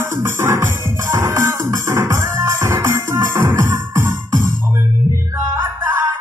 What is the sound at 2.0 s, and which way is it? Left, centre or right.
Music, right.